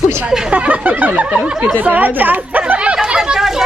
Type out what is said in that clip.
पूजा तर.